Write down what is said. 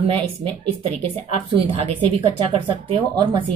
मैं इसमें इस तरीके से आप सुई धागे से भी कच्चा कर सकते हो और मशीन।